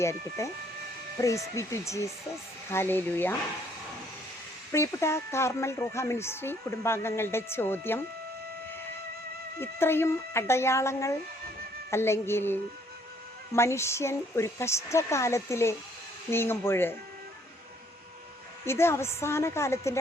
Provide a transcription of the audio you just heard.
ആയിരിക്കട്ടെ. Praise be to Jesus. Hallelujah. പ്രിയപ്പെട്ട Carmel റൂഹ മിനിസ്ട്രി കുടുംബാംഗങ്ങളുടെ ചോദ്യം, ഇത്രയും അടയാളങ്ങൾ അല്ലെങ്കിൽ മനുഷ്യൻ ഒരു കഷ്ടകാലത്തിലെ നീങ്ങുമ്പോൾ ഇത് അവസാന കാലത്തിന്റെ